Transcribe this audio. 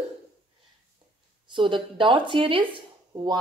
So the dots here is 1.